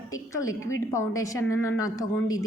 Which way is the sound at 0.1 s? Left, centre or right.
Centre.